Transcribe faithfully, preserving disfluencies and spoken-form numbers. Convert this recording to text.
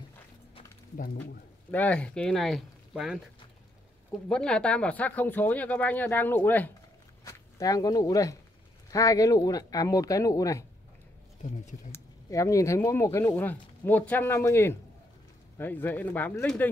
Đang nụ. Đây, cái này bán cũng vẫn là tam bảo sắc không số nha các bác nhá, đang nụ đây. Đang có nụ đây. Hai cái nụ này, à một cái nụ này. Này chưa thấy. Em nhìn thấy mỗi một cái nụ thôi, một trăm năm mươi nghìn. Đấy, rễ nó bám linh tinh.